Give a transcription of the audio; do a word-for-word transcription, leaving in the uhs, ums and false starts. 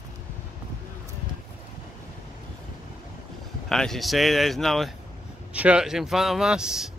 As you see, there's another church in front of us.